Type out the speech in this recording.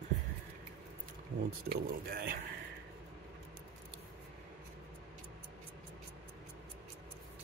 Hold still, little guy.